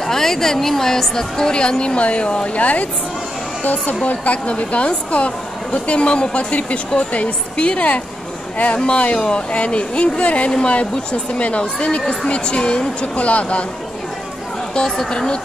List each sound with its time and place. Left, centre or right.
0.0 s a woman's voice: centre; by 10.5 s left
10.5 s a woman's voice: centre
10.8 s speech: left
14.8 s a woman's voice: centre